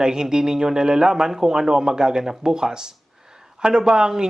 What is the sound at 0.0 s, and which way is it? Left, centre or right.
Speech, centre.